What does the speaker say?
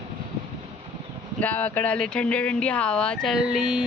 गावाकडं आले, थंडी थंडी हवा चालली.